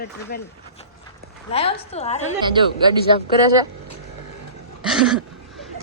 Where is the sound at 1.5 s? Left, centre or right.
Centre.